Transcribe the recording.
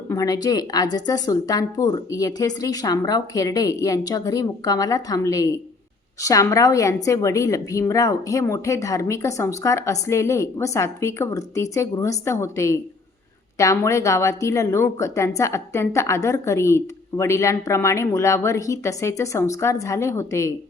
म्हणजे आजचं सुलतानपूर येथे श्री शामराव खेरडे यांच्या घरी मुक्कामाला थांबले. शामराव यांचे वडील भीमराव हे मोठे धार्मिक संस्कार असलेले व सात्विक वृत्तीचे गृहस्थ होते. त्यामुळे गावातील लोक त्यांचा अत्यंत आदर करीत. वडिलांप्रमाणे मुलावरही तसेच संस्कार झाले होते.